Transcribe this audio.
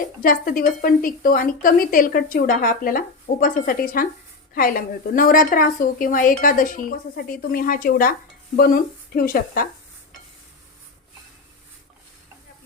जास्त दिवस पण टिकतो आणि कमी तेलकट चिवडा हा आपल्याला उपवासासाठी छान खायला मिळतो. नवरात्र असो किंवा एकादशी, उपवासासाठी तुम्ही हा चिवडा बनवून ठेवू शकता.